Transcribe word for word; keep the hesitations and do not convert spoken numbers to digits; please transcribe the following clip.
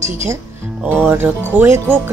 ठीक है। और खोए को।